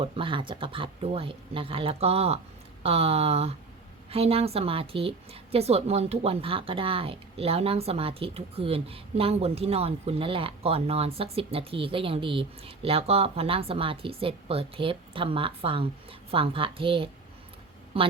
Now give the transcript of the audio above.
มหาจักรพรรดิด้วยนะคะ แล้วก็ ให้นั่งสมาธิ จะสวดมนต์ทุกวันพระก็ได้ แล้วนั่งสมาธิทุกคืน นั่งบนที่นอนคุณนั่นแหละ ก่อนนอนสัก10 นาทีก็ยังดี แล้วก็พอนั่งสมาธิเสร็จเปิดเทปธรรมะฟัง ฟังพระเทศน์ มัน